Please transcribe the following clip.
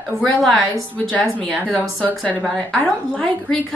Realized with Jasmia, because I was so excited about it, I don't like pre-cut